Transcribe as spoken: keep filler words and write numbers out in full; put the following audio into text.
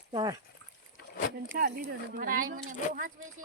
મારા આઈ મને બહુ હાચવે છે.